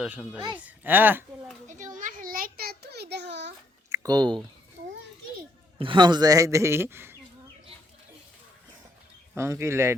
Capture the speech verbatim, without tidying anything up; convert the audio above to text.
সুন্দর হয়েছে। হ্যাঁ। এটা মাঠের লাইটটা তুমি দেখো। কৌ। কি? নাও যাই দেই। অঙ্কি লাইট।